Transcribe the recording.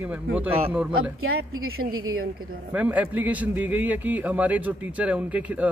Ma'am, वो तो एक नॉर्मल है। क्या एप्लीकेशन दी गई है उनके द्वारा? मैम एप्लीकेशन दी गई है कि हमारे जो टीचर है उनके